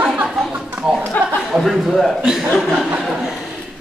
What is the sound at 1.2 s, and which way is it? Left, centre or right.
Speech, left.